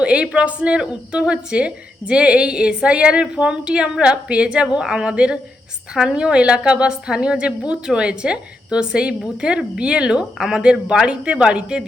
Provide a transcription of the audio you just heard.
এই প্রশ্নের উত্তর হচ্ছে যে এই এসআইআরের ফর্মটি আমরা পেয়ে যাব আমাদের স্থানীয় এলাকা বা স্থানীয় যে বুথ রয়েছে, তো সেই বুথের বিএলও আমাদের বাড়িতে বাড়িতে।